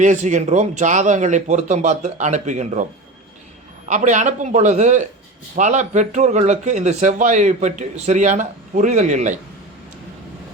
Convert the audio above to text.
பேசுகின்றோம், ஜாதகங்களை பொருத்தம் பார்த்து அனுப்புகின்றோம். அப்படி அனுப்பும் பொழுது பல பெற்றோர்களுக்கு இந்த செவ்வாயை பற்றி சரியான புரிதல் இல்லை.